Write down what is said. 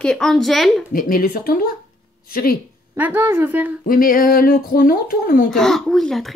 Angel. Mais mets-le sur ton doigt, chérie. Maintenant, je veux faire. Oui, mais le chrono tourne, mon cœur. Oh, oui, il a très.